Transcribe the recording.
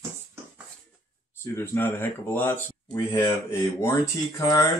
See, there's not a heck of a lot. We have a warranty card.